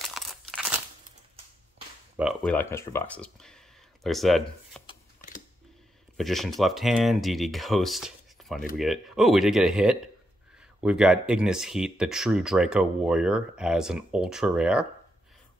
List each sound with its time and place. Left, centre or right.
0.0 s crumpling: centre
2.1 s speech: centre
4.8 s a sound: left
6.1 s speech: centre